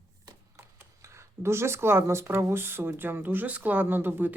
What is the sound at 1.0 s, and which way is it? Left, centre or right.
Speech, right.